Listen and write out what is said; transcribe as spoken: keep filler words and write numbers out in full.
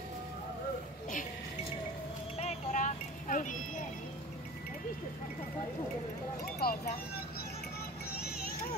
Pecora! Hai, hai visto il portafortuna? Cosa?